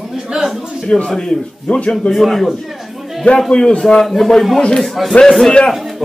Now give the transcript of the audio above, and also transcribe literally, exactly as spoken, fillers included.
Юрій Сергійович, Юрченко Юрій Юрійович. Дякую за небайдужість. Сесія.